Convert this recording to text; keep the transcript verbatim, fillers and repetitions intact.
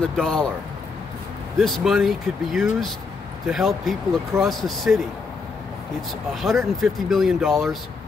The dollar. This money could be used to help people across the city. It's a hundred fifty million dollars.